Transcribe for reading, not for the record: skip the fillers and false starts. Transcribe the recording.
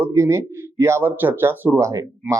घेणे यावर चर्चा सुरू आहे.